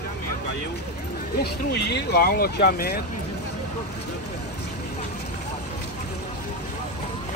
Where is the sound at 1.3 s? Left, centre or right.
Left.